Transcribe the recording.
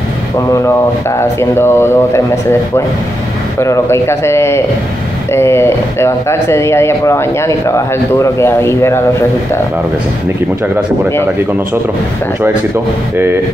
Como uno está haciendo 2 o 3 meses después. Pero lo que hay que hacer es levantarse día a día por la mañana y trabajar duro, que ahí verá los resultados. Claro que sí. Nicky, muchas gracias por estar aquí con nosotros. Gracias. Mucho éxito.